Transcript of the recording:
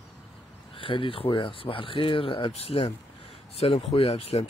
خالد خويا صباح الخير. عبد السلام، سلام خويا عبد السلام.